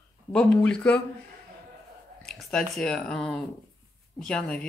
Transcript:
Бабулька. Кстати, я, наверное,